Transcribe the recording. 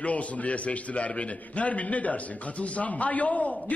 Olsun diye seçtiler beni. Nermin ne dersin, katılsam mı? Ay yo.